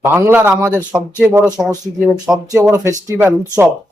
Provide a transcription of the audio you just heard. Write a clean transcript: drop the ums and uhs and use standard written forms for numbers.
বাংলার আমাদের সবচেয়ে বড় সংস্কৃতি এবং সবচেয়ে বড় ফেস্টিভ্যাল উৎসব।